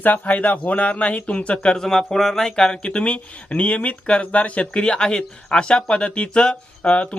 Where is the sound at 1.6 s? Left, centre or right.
Centre.